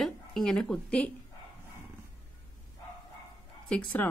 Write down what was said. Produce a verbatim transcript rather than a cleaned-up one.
ഇങ്ങനെ കുത്തി six round.